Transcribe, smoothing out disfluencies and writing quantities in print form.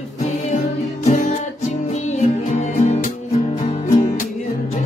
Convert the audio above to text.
Feel you touching me again.